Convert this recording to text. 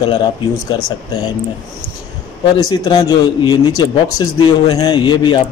Colour आप use कर सकते हैं इनमें। और इसी तरह जो ये नीचे बॉक्सेस दिए हुए हैं ये भी आप।